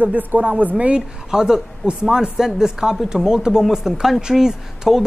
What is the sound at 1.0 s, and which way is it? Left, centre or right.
Speech, centre.